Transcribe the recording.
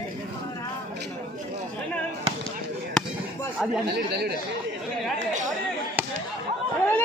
தள்ளிடு.